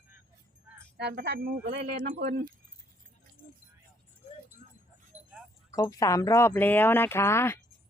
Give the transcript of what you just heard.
การประทัดหมูก็เลยเล่นน้ำเพิ่น ครบ3 รอบแล้วนะคะ